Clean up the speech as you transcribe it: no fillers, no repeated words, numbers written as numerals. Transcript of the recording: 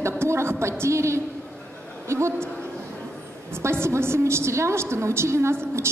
Это порох, потери. И вот спасибо всем учителям, что научили нас учить.